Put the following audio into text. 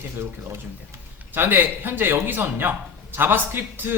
태그 이렇게 넣어주면 돼요. 자, 근데 현재 여기서는요, JavaScript.